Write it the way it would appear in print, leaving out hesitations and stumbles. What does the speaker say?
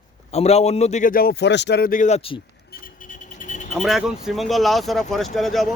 আমরা অন্যদিকে যাব, ফরেস্টারের দিকে যাচ্ছি। আমরা এখন শ্রীমঙ্গল লাউয়াছড়া ফরেস্টারে যাব।